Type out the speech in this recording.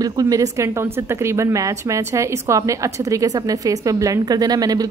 बिल्कुल मेरे skin tone से तकरीबन मैच है। इसको आपने अच्छे तरीके से अपने फेस पे ब्लेंड कर देना। मैंने बिल्कुल।